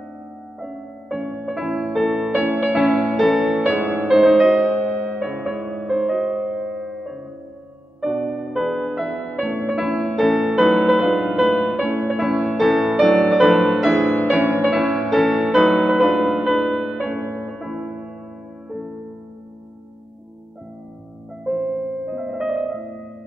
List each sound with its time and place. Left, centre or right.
0.6 s music: centre
5.1 s music: centre
5.5 s music: centre
9.7 s music: centre
14.2 s music: centre
17.8 s music: centre
21.5 s music: centre